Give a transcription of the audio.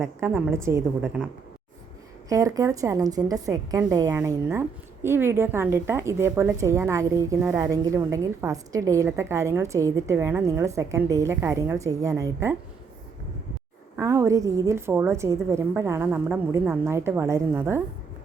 നമ്മൾ ചെയ്ത് കൊടുക്കണം. ഹെയർ കെയർ ചലഞ്ചിന്റെ സെക്കൻഡ് ഡേ ആണ് ഇന്ന്. ഈ വീഡിയോ കണ്ടിട്ട് ഇതേപോലെ ചെയ്യാൻ ആഗ്രഹിക്കുന്നവരാരെങ്കിലും ഉണ്ടെങ്കിൽ ഫസ്റ്റ് ഡേയിലത്തെ കാര്യങ്ങൾ ചെയ്തിട്ട് വേണം നിങ്ങൾ സെക്കൻഡ് ഡേയിലെ കാര്യങ്ങൾ ചെയ്യാനായിട്ട്. ആ ഒരു രീതിയിൽ ഫോളോ ചെയ്ത് വരുമ്പോഴാണ് നമ്മുടെ മുടി നന്നായിട്ട് വളരുന്നത്.